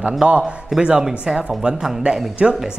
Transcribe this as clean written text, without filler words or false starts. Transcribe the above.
Đắn đo. Thì bây giờ mình sẽ phỏng vấn thằng đệ mình trước để.